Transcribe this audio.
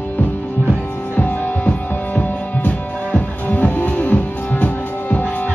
A él sí se le sale los.